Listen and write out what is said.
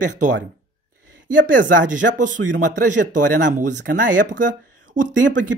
Repertório. E apesar de já possuir uma trajetória na música na época, o tempo em que